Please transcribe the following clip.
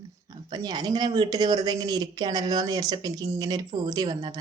അപ്പം ഞാനിങ്ങനെ വീട്ടിൽ വെറുതെ ഇങ്ങനെ ഇരിക്കുകയാണല്ലോ എന്ന് വിചാരിച്ചപ്പോൾ എനിക്കിങ്ങനെ ഒരു പൂതി വന്നതാണ്.